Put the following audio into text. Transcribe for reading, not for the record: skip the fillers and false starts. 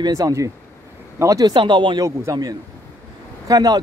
边上去，然后就上到忘忧谷上面了。看到。